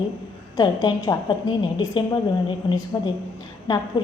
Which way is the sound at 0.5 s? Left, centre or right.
Centre.